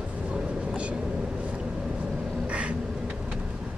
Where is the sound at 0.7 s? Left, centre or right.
Right.